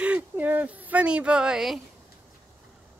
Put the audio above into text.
You're a funny boy.